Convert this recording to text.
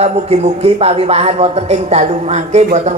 Mugi-mugi pawiwahan wonten ing dalu mangke mboten.